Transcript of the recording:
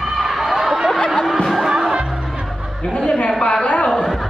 อย่างนั้นเรียกแหกปากแล้ว